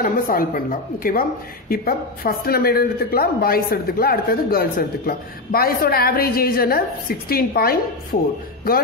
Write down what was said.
நம்ம சால்வ் பண்ணலாம். ஓகேவா? இப்போ ஃபர்ஸ்ட் நம்ம என்ன எடுத்துக்கலாம்? பாய்ஸ் எடுத்துக்கலாம். அடுத்தது கேர்ள்ஸ் எடுத்துக்கலாம். பாய்ஸோட ஆவரேஜ் ஏஜ் என்ன? 16.4.